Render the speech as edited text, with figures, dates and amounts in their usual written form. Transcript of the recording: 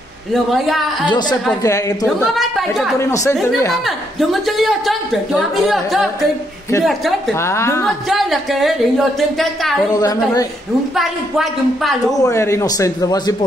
Lo voy a Yo sé por qué. Yo me voy para allá. Es que tú eres inocente, vieja. Mamá, yo no soy inocente. Yo había inocente. Inocente. Ah. Yo no sé lo que eres. Inocente está ahí. Pero déjame ver. Un pariguayo, un palo. Tú eres inocente, te voy a decir por